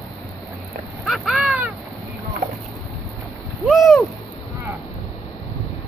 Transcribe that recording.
Woo!